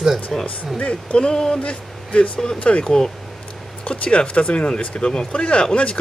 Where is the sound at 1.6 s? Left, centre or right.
Left.